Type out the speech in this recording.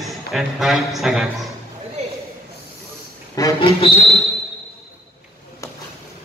And 12 seconds. 14 to shoot.